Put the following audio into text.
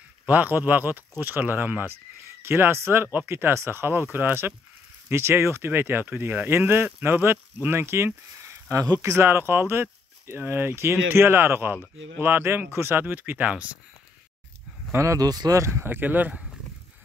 Baquvvat baquvvat qo'chqorlar hammasi. Kelasizlar, olib ketasizlar, halol kurashib, necha yo'q deb aytyapti to'ydagilar. Endi navbat bundan keyin ho'kizlari qoldi, keyin tuyalari qoldi. Ularni ham ko'rsatib o'tib ketamiz. Mana do'stlar, akalar.